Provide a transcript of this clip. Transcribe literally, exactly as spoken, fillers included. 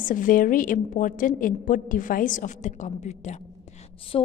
It's a very important input device of the computer. So.